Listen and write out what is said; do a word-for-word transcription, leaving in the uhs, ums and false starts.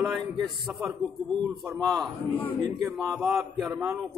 इनके सफ़र को कबूल फरमा, इनके माँ बाप के अरमानों को।